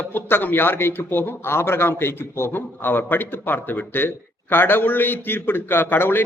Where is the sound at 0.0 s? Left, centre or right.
Left.